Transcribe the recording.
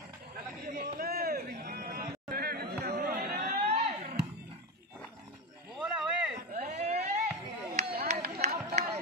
Bola, weh.